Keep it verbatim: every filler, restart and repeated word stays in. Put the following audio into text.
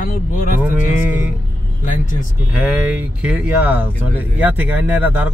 তুমি line change করব। এই ইয়া ইয়া থেকে আইনা এরা দাঁড়।